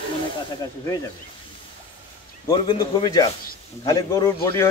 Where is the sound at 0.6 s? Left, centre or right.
Centre.